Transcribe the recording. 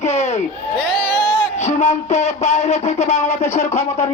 সীমান্তের বাইরে থেকে বাংলাদেশের ক্ষমতা।